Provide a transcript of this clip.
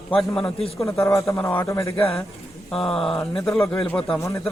వాటిని మనం తీసుకున్న తర్వాత మనం ఆటోమేటిక్గా నిద్రలోకి వెళ్ళిపోతాము. నిద్ర.